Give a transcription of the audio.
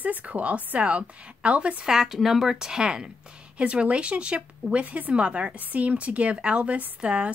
This is cool. So, Elvis fact number 10. His relationship with his mother seemed to give Elvis the